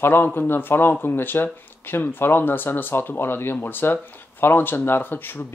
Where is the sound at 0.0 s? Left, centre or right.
Left.